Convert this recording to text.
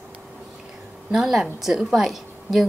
Nó làm dữ vậy, nhưng.